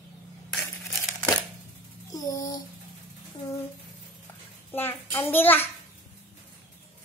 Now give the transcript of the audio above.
Nah, ambillah.